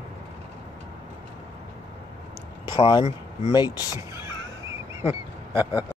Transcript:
Prime mates.